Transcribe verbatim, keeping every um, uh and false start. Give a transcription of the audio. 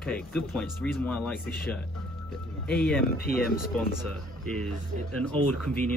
Okay, good points. The reason why I like this shirt, the A M P M sponsor is an old convenience.